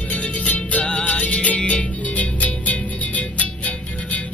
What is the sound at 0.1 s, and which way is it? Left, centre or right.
Music, left.